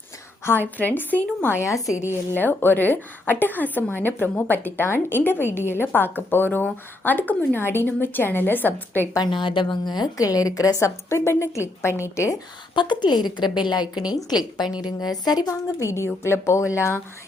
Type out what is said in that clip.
Hi friends, Seenu மாயா சீரியலில் ஒரு அட்டகாசமான ப்ரொமோ பற்றி தான் இந்த வீடியோவில் பார்க்க போகிறோம். அதுக்கு முன்னாடி நம்ம சேனலை சப்ஸ்கிரைப் பண்ணாதவங்க கீழே இருக்கிற சப்ஸ்கிரைப் பண்ண கிளிக் பண்ணிவிட்டு பக்கத்தில் இருக்கிற பெல் ஐக்கனையும் கிளிக் பண்ணிடுங்க. சரி வாங்க வீடியோக்குள்ளே போகலாம்.